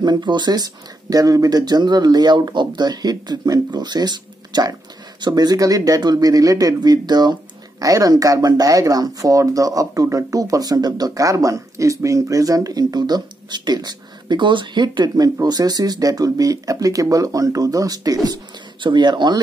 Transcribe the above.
Process, there will be the general layout of the heat treatment process chart. So basically that will be related with the iron carbon diagram for the up to the 2% of the carbon is being present into the steels, because heat treatment processes that will be applicable onto the steels. So we are only